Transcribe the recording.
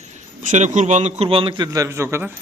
Bu sene kurbanlık kurbanlık dediler bize o kadar.